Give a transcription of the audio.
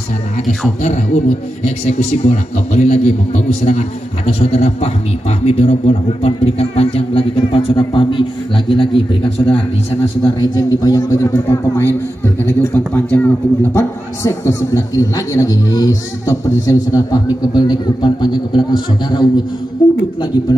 Sana ada saudara Unut, eksekusi bola kembali lagi membangun serangan. Ada saudara Fahmi, Fahmi dorong bola, umpan berikan panjang lagi ke depan saudara Fahmi, lagi-lagi berikan saudara di sana saudara Rejeng dibayang-bayang beberapa pemain, berikan lagi umpan panjang nomor punggung 8 sektor sebelah kiri, lagi-lagi stop saudara Fahmi, kembali lagi umpan panjang ke belakang saudara Unut, Unut lagi.